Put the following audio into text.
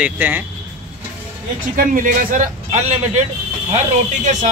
देखते हैं। ये चिकन मिलेगा सर अनलिमिटेड, हर रोटी के साथ।